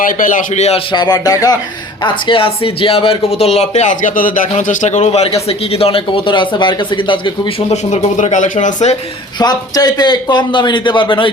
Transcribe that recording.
বাইপাইল, আশুলিয়া, সাভার, ঢাকা। আজকে আসি জিয়া ভাইয়ের কবুতর লফটে। আজকে আপনাদের দেখানোর চেষ্টা করবো ভাইয়ের কাছে কি কি ধরনের কবুতর আছে। ভাইয়ের কাছে কিন্তু আজকে খুবই সুন্দর সুন্দর কবুতরের কালেকশন আছে, সবচাইতে কম দামে নিতে পারবেন। ওই।